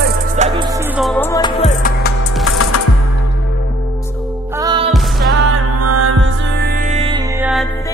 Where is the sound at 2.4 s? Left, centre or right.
Left.